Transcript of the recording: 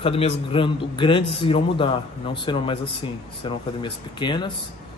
Academias grandes irão mudar, não serão mais assim. Serão academias pequenas.